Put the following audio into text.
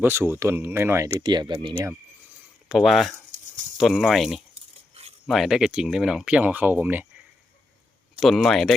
บ่สู้ต้นน้อยๆเตี้ยๆแบบนี้เนี่ยครับ เพราะว่า ต้นน้อยนี่ น้อยได้ก็จริงเด้อพี่น้องเพียงของเขาผมนี่ ต้นน้อยได้